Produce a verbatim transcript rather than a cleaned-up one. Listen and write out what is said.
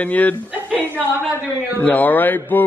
Hey, no, I'm not doing it. No, all right, boo.